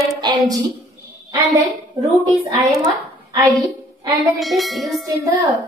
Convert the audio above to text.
mg, and then route is IM or IV, and then it is used in the